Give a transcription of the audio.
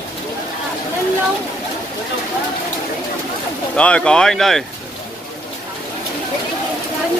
Rồi có anh đây.